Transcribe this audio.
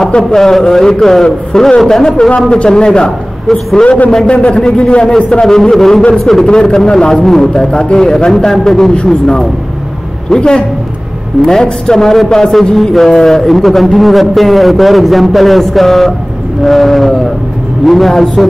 आपका एक फ्लो होता है ना प्रोग्राम के चलने का, उस फ्लो को मेंटेन रखने के लिए हमें इस तरह वेरिएबल्स को डिक्लेयर करना लाजमी होता है ताकि रन टाइम पे कोई इश्यूज ना हो। ठीक है, नेक्स्ट हमारे पास है जी, इनको कंटिन्यू रखते हैं। एक और एग्जांपल है इसका, you may also.